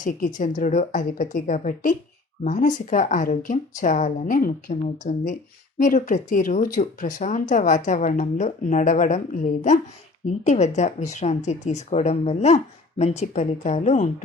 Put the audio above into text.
రాశికి చంద్రుడు అధిపతి కాబట్టి మానసిక ఆరోగ్యం చాలానే ముఖ్యమవుతుంది. మీరు ప్రతిరోజు ప్రశాంత వాతావరణంలో నడవడం లేదా ఇంటి వద్ద విశ్రాంతి తీసుకోవడం వల్ల మంచి ఫలితాలు ఉంటుంది.